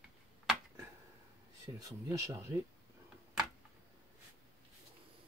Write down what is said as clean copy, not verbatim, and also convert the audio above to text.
Si elles sont bien chargées.